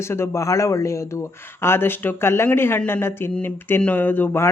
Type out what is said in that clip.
ಬಹಳ ಒಳ್ಳೆಯದು. ಆದಷ್ಟು ಕಲ್ಲಂಗಡಿ ಹಣ್ಣನ್ನು ತಿನ್ನೋದು ಬಹಳ.